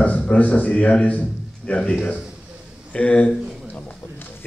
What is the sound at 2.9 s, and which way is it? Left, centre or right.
Speech, left.